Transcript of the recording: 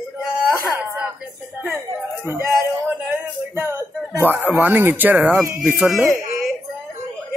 Warning ఇచ్చారా బిఫోర్లో?